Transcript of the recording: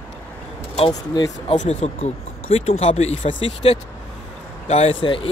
Auf eine Quittung habe ich verzichtet, da es ja